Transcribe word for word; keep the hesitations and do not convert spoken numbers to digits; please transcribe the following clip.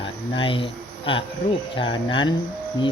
ในอรูปฌานนั้นมี